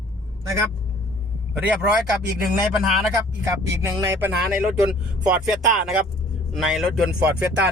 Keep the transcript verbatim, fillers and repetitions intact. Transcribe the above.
นะครับ เรียบร้อยกับอีกหนึ่งในปัญหานะครับกับอีกหนึ่งในปัญหาในรถยนต์ Ford Fiesta นะครับ ในรถยนต์ Ford Fiesta.